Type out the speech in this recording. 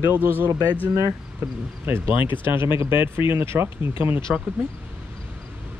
Build those little beds in there. Put nice blankets down. Should I make a bed for you in the truck? You can come in the truck with me.